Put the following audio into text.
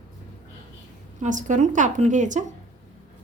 असं करून कापून घ्यायचं.